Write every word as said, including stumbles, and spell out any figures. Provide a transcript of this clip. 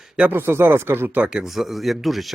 Я просто зараз кажу так, як, за- як дуже.